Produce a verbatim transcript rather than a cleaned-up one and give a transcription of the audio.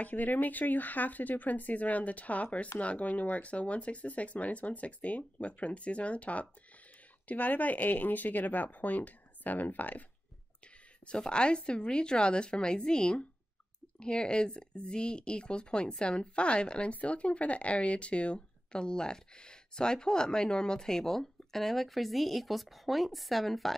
Calculator, make sure you have to do parentheses around the top or it's not going to work. So one sixty-six minus one sixty with parentheses around the top, divided by eight, and you should get about zero point seven five. So if I was to redraw this for my z, here is z equals zero point seven five, and I'm still looking for the area to the left. So I pull up my normal table and I look for z equals zero point seven five.